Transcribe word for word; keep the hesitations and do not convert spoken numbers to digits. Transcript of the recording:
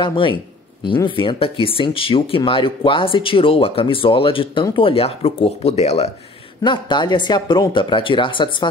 A mãe e inventa que sentiu que Mário quase tirou a camisola de tanto olhar para o corpo dela. Natália se apronta para tirar satisfação.